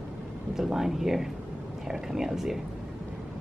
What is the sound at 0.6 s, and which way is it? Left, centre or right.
A woman's voice, centre.